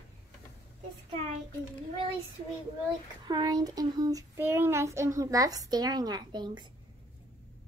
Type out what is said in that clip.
This guy is really sweet, really kind, and he's very nice, and he loves staring at things.